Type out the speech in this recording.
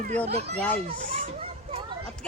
View deck, guys. At